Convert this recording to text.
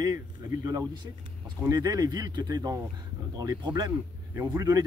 La ville de Laodicée, parce qu'on aidait les villes qui étaient dans les problèmes. Et on voulu donner